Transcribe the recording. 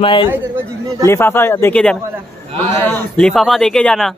मैं लिफाफा देके जाना, लिफाफा देके जाना.